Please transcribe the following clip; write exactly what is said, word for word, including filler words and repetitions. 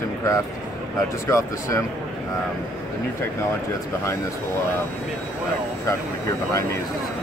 SimCraft. Uh, just got off the sim. Um, the new technology that's behind this whole uh, uh, contraption here behind me is